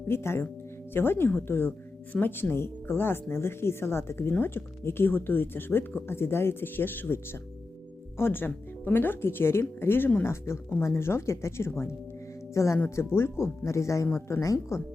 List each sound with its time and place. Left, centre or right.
0.1 s speech: left
8.2 s speech: left
12.8 s speech: left
14.1 s speech: left
14.4 s speech: left